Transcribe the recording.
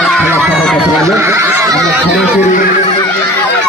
খেলার সময় রইল। আমরা সরাসরি।